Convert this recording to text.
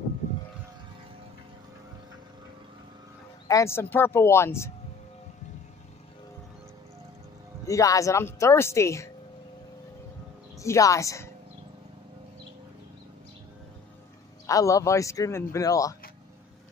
And some purple ones. You guys, and I'm thirsty. You guys, I love ice cream and vanilla.